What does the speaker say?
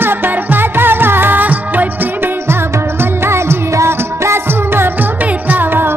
برباده وه، وای پرې مې دا مړمن لالیا لاسونه به مې تاوه.